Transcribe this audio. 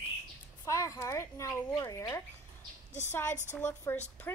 Fireheart, now a warrior, decides to look for his